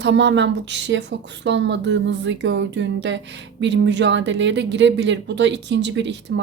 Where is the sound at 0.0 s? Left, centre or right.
Right.